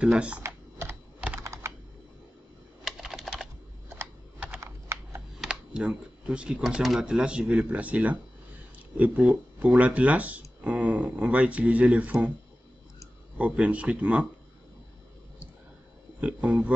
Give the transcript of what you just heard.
L'atlas. Donc tout ce qui concerne l'atlas, je vais le placer là. Et pour l'atlas, on va utiliser le fond OpenStreetMap. Et on va